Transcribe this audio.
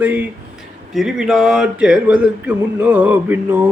திருவினார் சேர்வதற்கு முன்னோ பின்னோ.